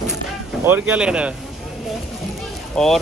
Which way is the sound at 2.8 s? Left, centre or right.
Centre.